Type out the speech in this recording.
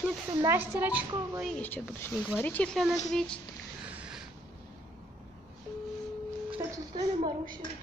Насте Рачковой. Я сейчас буду с ней говорить, если она ответит. Кстати, история Маруси.